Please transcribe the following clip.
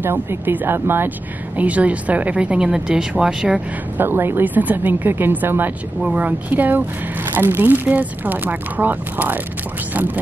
Don't pick these up much. I usually just throw everything in the dishwasher, but lately, since I've been cooking so much where we're on keto, I need this for like my crock pot or something.